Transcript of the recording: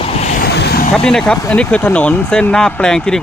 ครับนี่นะครับ อันนี้คือถนนเส้นหน้าแปลงที่ดิน